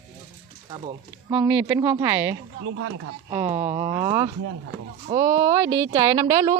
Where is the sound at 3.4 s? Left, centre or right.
Right.